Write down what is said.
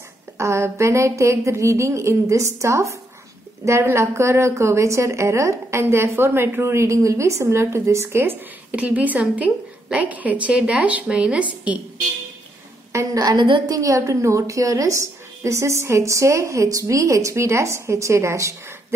When I take the reading in this staff, there will occur a curvature error, and therefore my true reading will be similar to this case. It will be something like HA dash minus E. And another thing you have to note here is this is HA, HB, HB dash, HA dash.